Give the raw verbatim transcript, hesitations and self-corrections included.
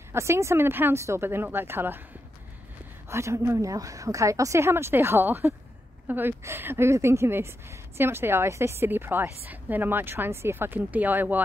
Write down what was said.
I've seen some in the pound store, but they're not that colour. I don't know now. Okay, I'll see how much they are. I'm overthinking this. See how much they are. If they're silly price, then I might try and see if I can D I Y.